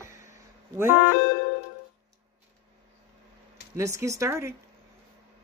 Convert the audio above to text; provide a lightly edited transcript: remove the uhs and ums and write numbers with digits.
Well, let's get started.